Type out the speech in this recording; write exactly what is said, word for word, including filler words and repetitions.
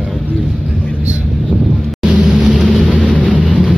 Beautiful place.